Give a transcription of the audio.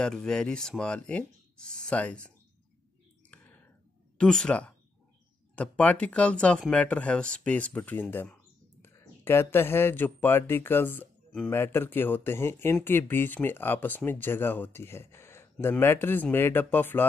Are very small in size. दूसरा, the particles of matter have space between them. कहता है जो particles matter के होते हैं, इनके बीच में आपस में जगह होती है। The matter is made up of।